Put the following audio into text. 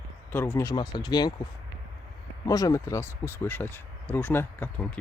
To również masa dźwięków. Możemy teraz usłyszeć różne gatunki.